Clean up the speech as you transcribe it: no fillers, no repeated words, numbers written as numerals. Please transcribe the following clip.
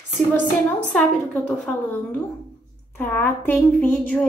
Se você não sabe do que eu tô falando, tá? Tem vídeo.